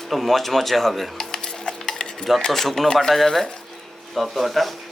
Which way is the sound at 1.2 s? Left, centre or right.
Centre.